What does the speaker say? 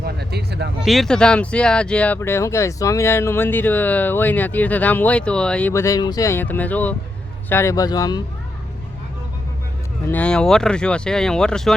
તીર્થધામ. તીર્થધામ છે આ, જે આપણે શું કહેવાય, સ્વામિનારાયણનું મંદિર હોય ને આ તીર્થધામ હોય તો એ બધાનું છે. અહીંયા તમે જુઓ ચારે બાજુ આમ. અને અહીંયા વોટર શો છે, અહીંયા વોટર શો.